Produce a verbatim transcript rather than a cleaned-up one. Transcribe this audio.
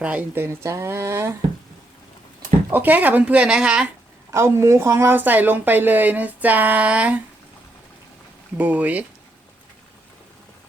ปลาอินเตอร์นะจ๊ะ โอเคค่ะเพื่อนๆนะคะ เอาหมูของเราใส่ลงไปเลยนะจ๊ะ บุย